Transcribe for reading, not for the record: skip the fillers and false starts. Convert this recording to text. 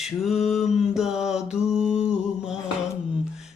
Başımda duman.